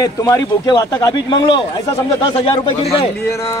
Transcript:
तुम्हारी भूखे वहां तक अभी मांग लो, ऐसा समझो 10,000 रुपए गिर गए। लिए ना।